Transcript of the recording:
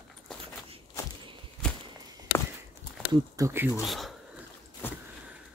Tutto chiuso.